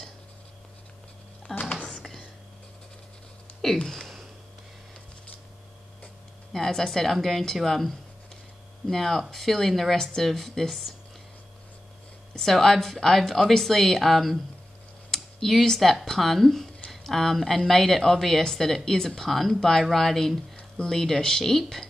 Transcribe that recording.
Ask you. Now, as I said, I'm going to now fill in the rest of this. So I've obviously used that pun and made it obvious that it is a pun by writing leadership.